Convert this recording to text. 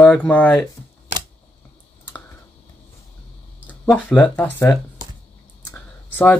Bergmite. Rufflet, that's it. Side.